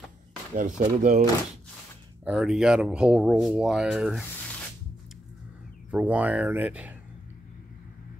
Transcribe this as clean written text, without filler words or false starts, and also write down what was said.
Got a set of those. I already got a whole roll of wire for wiring it.